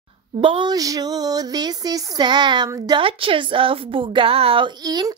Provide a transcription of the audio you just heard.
Bonjour, this is Sam, Duchess of Bugao in